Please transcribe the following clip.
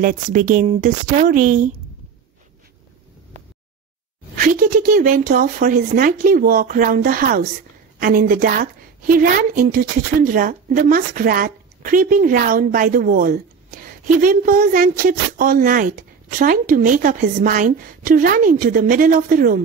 Let's begin the story. Rikki-Tikki went off for his nightly walk round the house, and in the dark he ran into Chuchundra, the muskrat, creeping round by the wall. He whimpers and chips all night, trying to make up his mind to run into the middle of the room.